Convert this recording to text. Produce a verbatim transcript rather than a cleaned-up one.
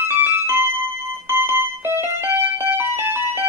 (no speech)